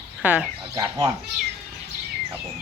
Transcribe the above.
ค่ะ อากาศร้อน ครับผม